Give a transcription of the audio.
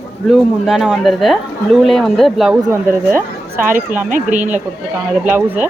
Blue முந்தானை வந்துடுது. ப்ளூலேயே வந்து ப்ளவுஸ் வந்துடுது. சாரீ ஃபுல்லாமே க்ரீனில் கொடுத்துருக்காங்க. இது ப்ளவுஸு.